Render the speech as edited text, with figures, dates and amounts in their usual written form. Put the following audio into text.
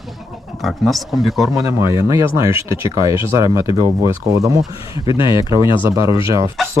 Так, у нас комбікорму немає. Ну, я знаю, що ти чекаєш. Зараз ми тобі обов'язково дамо. Від неї я кривеня заберу вже.